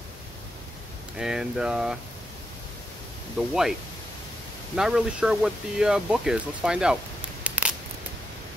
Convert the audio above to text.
And the white. Not really sure what the book is. Let's find out.